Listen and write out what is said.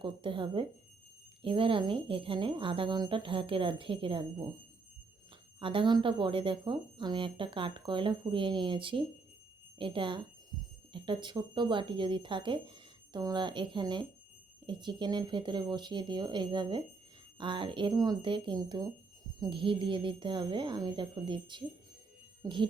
করতে হবে। এবার আমি এখানে আধা ঘন্টা ঢেকে রাখবো। আধা ঘন্টা পরে দেখো আমি একটা কাঠ কয়লা পুড়িয়ে নিয়েছি। এটা একটা ছোট্ট বাটি যদি থাকে তোমরা এখানে এই চিকেনের ভেতরে বসিয়ে দিও এইভাবে। আর এর মধ্যে কিন্তু ঘি দিয়ে দিতে হবে। আমি দেখো দিচ্ছি ঘি।